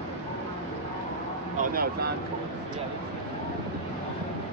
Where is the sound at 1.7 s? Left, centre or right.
Right.